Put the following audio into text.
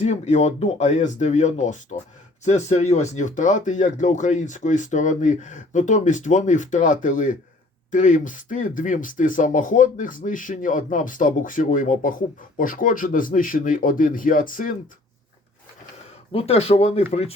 І одну АС-90. Це серйозні втрати, як для української сторони. Натомість вони втратили три мсти, дві мсти самоходних знищені, одна мста буксируема пошкоджена, знищений один гіацинт. Ну, те, що вони при